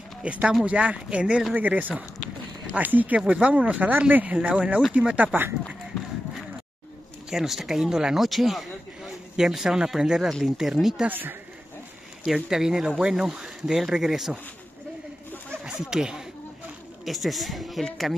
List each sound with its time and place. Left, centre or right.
0.2 s speech: centre
1.5 s speech: right
7.2 s speech: centre
11.1 s speech: right
12.3 s speech: centre
15.6 s speech: centre